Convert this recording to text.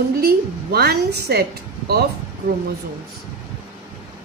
Only one set of chromosomes.